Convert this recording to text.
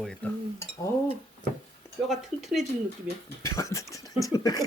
먹어야겠다. 어우, 뼈가 튼튼해지는 느낌이야.